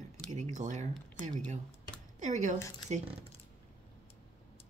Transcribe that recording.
I'm getting glare. There we go. There we go. See?